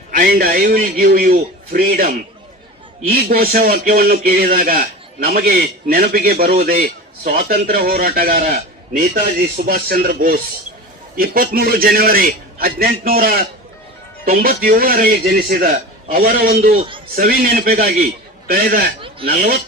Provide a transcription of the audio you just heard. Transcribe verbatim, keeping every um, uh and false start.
And I will give you freedom." ಈ ಘೋಷವಾಕ್ಯವನ್ನು ಕೇಳಿದಾಗ ನಮಗೆ ನೆನಪಿಗೆ ಬರುವುದೇ ಸ್ವಾತಂತ್ರ್ಯ ಹೋರಾಟಗಾರ ನೇತಾಜಿ ಸುಭಾಷ್ ಚಂದ್ರ ಬೋಸ್. ಇಪ್ಪತ್ಮೂರು ಜನವರಿ ಹದಿನೆಂಟುನೂರ ತೊಂಬತ್ತೇಳರಲ್ಲಿ ಜನಿಸಿದ ಅವರ ಒಂದು ಸವಿ ನೆನಪಿಗಾಗಿ ಕಳೆದ ನಲವತ್ತು.